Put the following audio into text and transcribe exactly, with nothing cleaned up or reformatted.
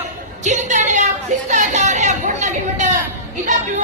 චින්තනයක්, ශිෂ්ටාචාරයක් ගොඩනැගීමට ඉඩක්.